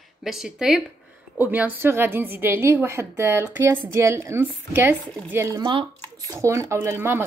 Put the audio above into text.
باش يطيب. و bien sûr غادي نزيد عليه واحد القياس ديال نص كاس ديال الماء سخون اولا الماء.